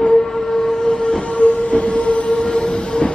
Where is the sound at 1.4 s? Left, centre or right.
Left.